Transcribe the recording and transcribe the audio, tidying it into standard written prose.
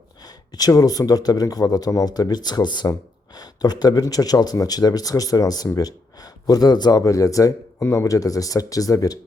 2 vurulsun 4-də 1-in kvadratı 16-da 1 çıxılsın. 4-də 1-in kök altından 2-də 1 çıxırsa gəlsin 1. Burada da cavab eləyəcək. Ondan bu gedəcək 8-də 1.